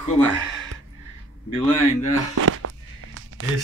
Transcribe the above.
Хоба. Билайн, да. И